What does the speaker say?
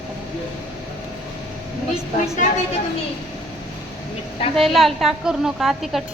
मस्त. मीठ टाकायचं का मी? लय लाल टाक करू नका, तिखट.